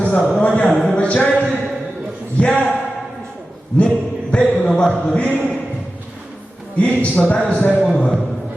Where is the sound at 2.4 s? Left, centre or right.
Left.